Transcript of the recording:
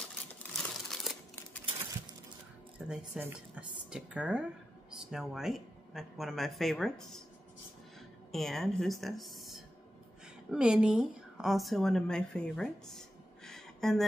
So they sent a sticker, Snow White, one of my favorites. And who's this? Minnie, also one of my favorites. And then